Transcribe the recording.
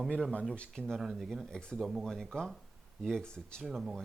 범위를 만족시킨다라는 얘기는 x 넘어가니까 2x, 7 넘어가니까.